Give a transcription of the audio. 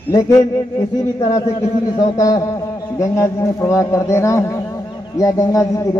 लेकिन किसी भी तरह से किसी भी शव का गंगा जी में प्रवाह कर देना या गंगा जी की।